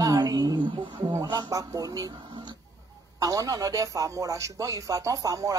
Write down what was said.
Láàárín gbogbo wọn lápapọ̀ ni àwọn náà dẹ̀ fà á mọ́ra, ṣùgbọ́n ìfà tán fà á mọ́ra.